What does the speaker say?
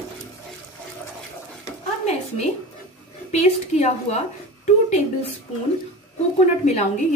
अब मैं इसमें पेस्ट किया हुआ 2 टेबलस्पून कोकोनट मिलाऊंगी।